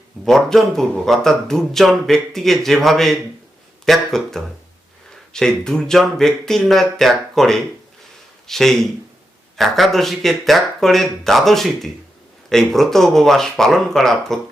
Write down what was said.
বর্জনপূর্বক, অর্থাৎ দুর্জন ব্যক্তিকে যেভাবে ত্যাগ করতে হয়, সেই দুর্জন ব্যক্তির ন্যায় ত্যাগ করে সেই একাদশীকে ত্যাগ করে দ্বাদশীতে এই ব্রত উপবাস পালন করা।